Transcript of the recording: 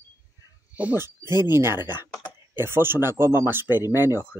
Όμως δεν είναι αργά. Εφόσον ακόμα μας περιμένει ο Χριστός.